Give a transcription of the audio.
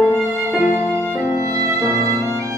(no speech)